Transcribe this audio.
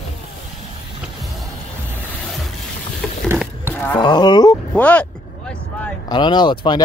Oh, what? I don't know. Let's find out.